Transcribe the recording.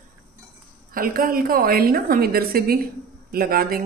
हल्का हल्का ऑयल ना हम इधर से भी लगा देंगे।